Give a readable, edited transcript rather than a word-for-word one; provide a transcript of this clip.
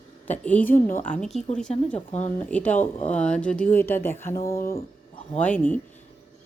তা এই জন্য আমি কী করি জানো, যখন এটাও যদিও এটা দেখানো হয়নি।